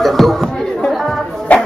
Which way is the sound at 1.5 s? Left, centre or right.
Centre.